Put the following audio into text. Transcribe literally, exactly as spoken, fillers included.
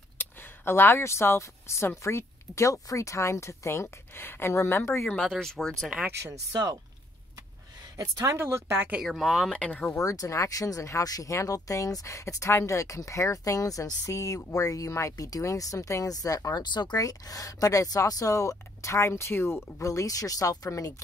Allow yourself some free, guilt-free time to think and remember your mother's words and actions. So it's time to look back at your mom and her words and actions and how she handled things. It's time to compare things and see where you might be doing some things that aren't so great. But it's also time to release yourself from any